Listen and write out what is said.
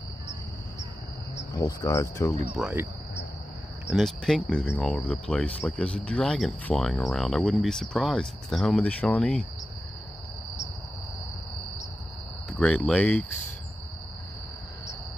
The whole sky is totally bright. And there's pink moving all over the place, like there's a dragon flying around. I wouldn't be surprised. It's the home of the Shawnee. The Great Lakes.